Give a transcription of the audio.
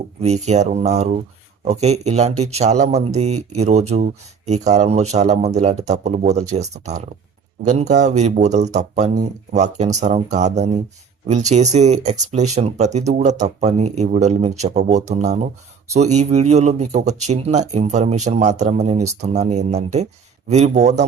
VKR ఉన్నారు. Okay, ఇలాంటి చాలామంది ఈరోజు ఈ కాలంలో చాలామంది ఇలాంటి తప్పులు బోధలు చేస్తున్నారు. కనుక వీరి బోధలు తప్పని, వాక్యానుసారం కాదని, వీళ్ళు చేసే ఎక్స్ప్లెనేషన్ ప్రతిదీ కూడా తప్పని ఈ వీడియోలో మీకు చెప్పబోతున్నాను. సో ఈ వీడియోలో మీకు ఒక చిన్న ఇన్ఫర్మేషన్ మాత్రమే నేను ఇస్తున్నాను. ఏంటంటే వీరి బోధ.